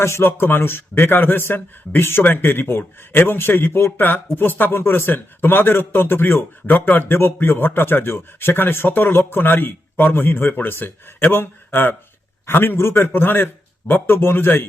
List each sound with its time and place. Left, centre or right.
0.0 s a man's voice: left